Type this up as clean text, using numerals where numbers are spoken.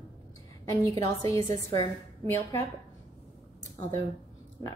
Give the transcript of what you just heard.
And you can also use this for meal prep, although I'm not